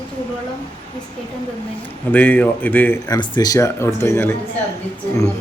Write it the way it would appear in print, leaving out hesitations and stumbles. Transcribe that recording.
ചൂടുവെള്ളം ബിസ്ക്കറ്റും തിന്നിന്. അത് ഇത് അനസ്തേഷ്യ കൊടുത്തു കഴിഞ്ഞാൽ.